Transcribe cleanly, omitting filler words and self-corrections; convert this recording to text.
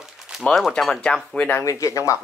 Mới 100%, nguyên đai nguyên kiện trong bọc.